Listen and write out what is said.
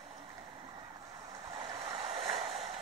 (no speech)